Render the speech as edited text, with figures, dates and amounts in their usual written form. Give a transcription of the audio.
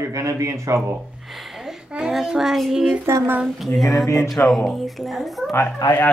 You're going to be in trouble. That's why he's the monkey. You're going to be in trouble. Chinese list. I